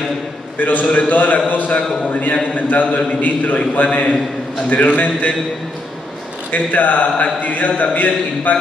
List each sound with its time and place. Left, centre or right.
0.6 s a man's voice: left
6.5 s a man's voice: left